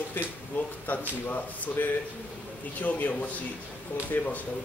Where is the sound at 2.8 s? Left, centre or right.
Left.